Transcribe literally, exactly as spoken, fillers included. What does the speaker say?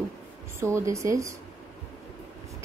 So this is.